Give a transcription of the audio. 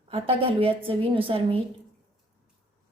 आता घालूयात चवीनुसार मीठ.